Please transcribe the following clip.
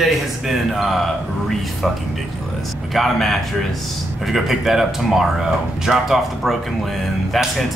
Today has been re-fucking ridiculous. We got a mattress. I have to go pick that up tomorrow. Dropped off the broken lens. That's gonna